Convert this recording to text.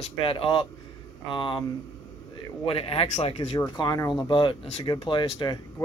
This bed up. What it acts like is your recliner on the boat. It's a good place to